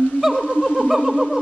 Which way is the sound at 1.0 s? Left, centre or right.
Right.